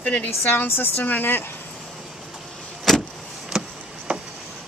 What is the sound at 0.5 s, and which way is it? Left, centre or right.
Speech, left.